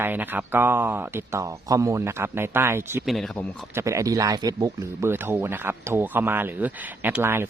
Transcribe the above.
นะครับก็ติดต่อข้อมูลนะครับในใต้คลิปนี้เลยนะครับผมจะเป็น ID Line Facebook หรือเบอร์โทรนะครับโทรเข้ามาหรือ add ไลน์หรือ